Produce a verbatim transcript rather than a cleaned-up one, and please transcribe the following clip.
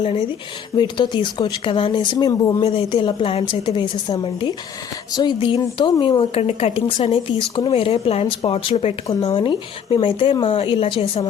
అనేది వీటితో తీసుకోవచ్చు కదా అనేసి మేము భూమి మీద అయితే ఇలా ప్లాంట్స్ అయితే వేసేసామండి. సో దీంతో మేము ఇక్కడ కటింగ్స్ అనేవి తీసుకుని వేరే ప్లాంట్స్ పాట్స్లో పెట్టుకుందామని మేమైతే మా ఇలా చేసాము.